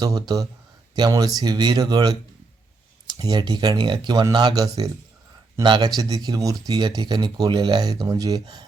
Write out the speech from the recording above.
होतं. त्यामुळेच हे वीरगळ या ठिकाणी किंवा नाग असेल, नागाचे देखील मूर्ती या ठिकाणी कोरलेल्या आहेत. म्हणजे.